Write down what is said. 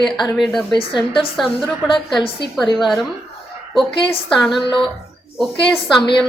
60-70 centres అందరూ కూడా కలిసి పరివారం ఒకే స్థానంలో ఒకే సమయం.